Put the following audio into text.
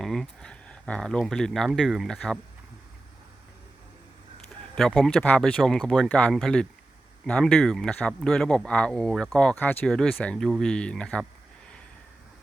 โรงผลิตน้ำดื่มนะครับ เดี๋ยวผมจะพาไปชมกระบวนการผลิต น้ำดื่มนะครับ ด้วยระบบ RO แล้วก็ฆ่าเชื้อด้วยแสง UV นะครับ